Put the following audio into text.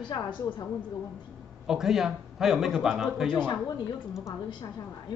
下来，所以我才问这个问题。哦，可以啊，它有 Mac 版啊，可以用啊。我就想问你，又怎么把这个下下来？因